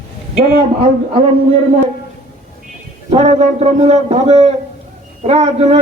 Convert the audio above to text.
জনাব আলমগীর ষড়যন্ত্রমূলকভাবে রাজনৈতিক।